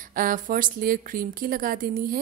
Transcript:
First layer cream की लगा देनी है।